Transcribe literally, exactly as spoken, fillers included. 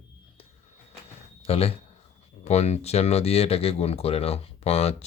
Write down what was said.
তাহলে পঞ্চান্ন দিয়ে এটাকে গুণ করে নাও, পাঁচ।